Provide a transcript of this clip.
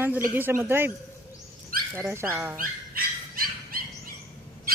Lagi siya mo drive. Tara siya.